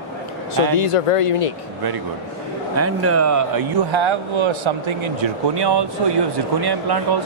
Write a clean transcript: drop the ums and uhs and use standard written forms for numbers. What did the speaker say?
So these are very unique. Very good. And you have something in zirconia also? You have zirconia implant also?